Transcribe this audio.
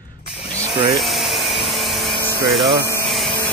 Spray it. Spray it off.